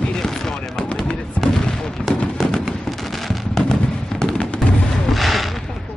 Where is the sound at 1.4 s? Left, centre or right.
Left.